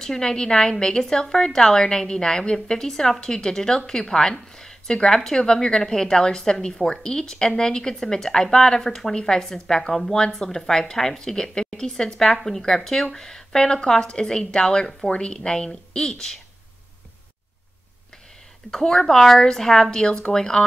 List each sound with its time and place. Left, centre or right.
0.0 s a woman's voice: centre
18.7 s a woman's voice: centre